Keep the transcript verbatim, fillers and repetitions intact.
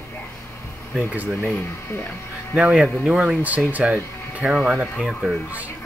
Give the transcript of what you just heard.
I think is the name. Yeah. Now we have the New Orleans Saints at Carolina Panthers.